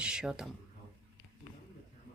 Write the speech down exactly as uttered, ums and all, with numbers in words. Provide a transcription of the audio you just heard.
Що там?